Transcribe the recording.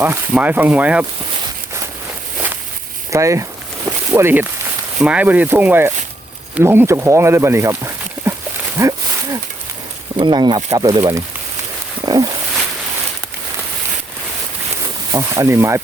อ่ะไม้ฟังหวยครับ ใส่ ว่าได้เห็ด ไม้บ่ได้ท่งไว้ ลงเจ้าของแล้วเด้อบัดนี้ครับ มันนั่งนับกลับเลยเด้อบัดนี้ อ๋ออันนี้ไม้